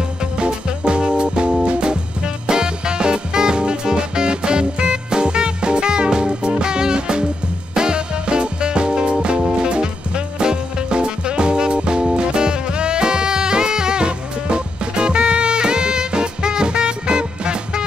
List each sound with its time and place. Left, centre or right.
0.4 s music: right